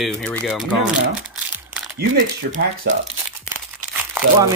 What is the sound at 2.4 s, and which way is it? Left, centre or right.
Speech, right.